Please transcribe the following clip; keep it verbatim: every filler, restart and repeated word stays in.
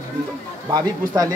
भावी पुस्ताले।